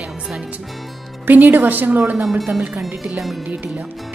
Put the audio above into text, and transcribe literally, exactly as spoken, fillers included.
അവസാനിച്ചു. പിന്നീട് വർഷങ്ങളോളം നമ്മൾ തമ്മിൽ കണ്ടിട്ടില്ല, മിണ്ടിയിട്ടില്ല.